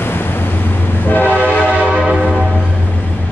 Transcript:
(no speech)